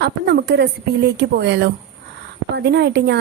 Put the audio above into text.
അപ്പം നമുക്ക് റെസിപ്പിയിലേക്ക് പോയാലോ. അപ്പം അതിനായിട്ട് ഞാൻ